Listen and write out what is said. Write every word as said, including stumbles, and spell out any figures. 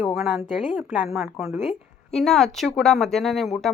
ಹೋಗೋಣ ಅಂತೇಳಿ ಪ್ಲ್ಯಾನ್ ಮಾಡ್ಕೊಂಡ್ವಿ. ಇನ್ನು ಅಚ್ಚು ಕೂಡ ಮಧ್ಯಾಹ್ನನೇ ಊಟ.